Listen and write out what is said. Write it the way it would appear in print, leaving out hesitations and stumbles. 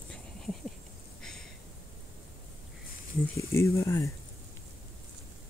Die sind hier überall.